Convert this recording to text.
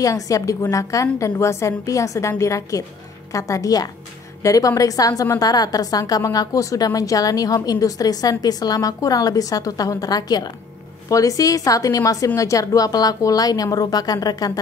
Yang siap digunakan dan 2 senpi yang sedang dirakit, kata dia. Dari pemeriksaan sementara, tersangka mengaku sudah menjalani home industri senpi selama kurang lebih 1 tahun terakhir. Polisi saat ini masih mengejar 2 pelaku lain yang merupakan rekan.